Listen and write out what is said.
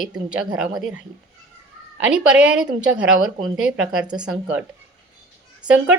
तुमच्या घरामध्ये राहील आणि पर्यायाने तुमच्या घरावर कोणत्याही प्रकारचं संकट.